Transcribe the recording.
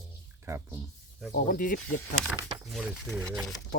ครับผม ออกวันที่ 17 ครับ บ่ได้ซื้อเลย